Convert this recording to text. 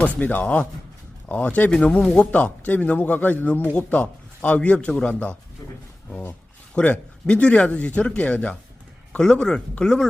맞습니다. 잽이 너무 무겁다. 잽이 너무 가까이 너무 무겁다. 아, 위협적으로 한다. 그래. 민주리 하듯이 저렇게 그냥 글러브를.